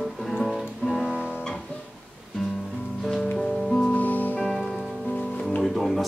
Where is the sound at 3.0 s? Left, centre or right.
Centre.